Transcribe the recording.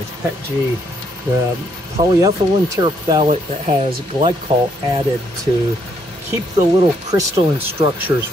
It's PETG, the polyethylene terephthalate that has glycol added to keep the little crystalline structures